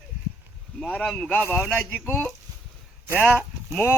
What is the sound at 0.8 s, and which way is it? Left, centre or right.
Speech, centre.